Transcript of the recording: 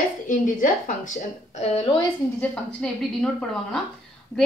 Integer function. Lowest integer function எப்படி denote பண்ணுவாங்கன்னா,